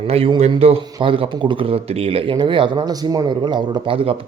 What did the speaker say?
இவங்க எந்த பாதுகாப்பும் கொடுக்குறதா தெரியல. எனவே அதனால் சீமான் அவர்கள் அவரோட பாதுகாப்பு.